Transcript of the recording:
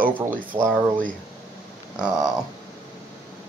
Overly flowery.